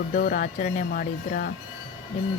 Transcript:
ದೊಡ್ಡವರು ಆಚರಣೆ ಮಾಡಿದ್ರಾ? ನಿಮ್ಮ.